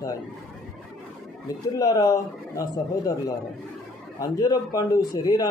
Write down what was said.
మిత్రులారా, నా సహోదరులారా, అంజూరపు పండు శరీరాన్ని.